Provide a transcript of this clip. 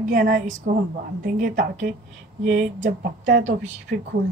गया ना, इसको हम बांध देंगे ताकि ये जब पकता है तो फिर खुल।